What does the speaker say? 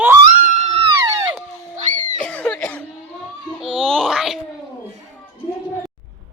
โอ้ย